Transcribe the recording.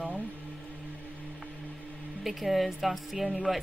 Because that's the only way.